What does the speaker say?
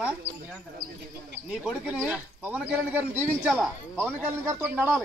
నీ కొడుకుని పవన్ కళ్యాణ్ గారిని దీవించాలా, పవన్ కళ్యాణ్ గారితో నడాలి.